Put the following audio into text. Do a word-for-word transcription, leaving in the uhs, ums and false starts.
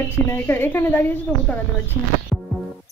পারছি না, এখানে দাঁড়িয়ে আছি তবু তাকাতে পারছি না।